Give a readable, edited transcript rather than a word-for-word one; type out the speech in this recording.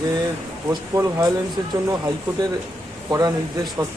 যে পোস্টপোল ভায়োলেন্সের জন্য হাইকোর্টের কড়া নির্দেশ সত্ত্বেও।